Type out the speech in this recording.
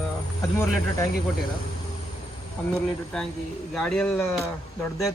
13 litre ಟ್ಯಾಂಕಿ ಕೊಟ್ಟಿರ. 13 litre ಟ್ಯಾಂಕಿ. ಗಾಡಿಯೆಲ್ಲ ದೊಡ್ಡದೇ.